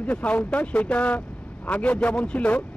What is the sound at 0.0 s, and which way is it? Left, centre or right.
Speech, left.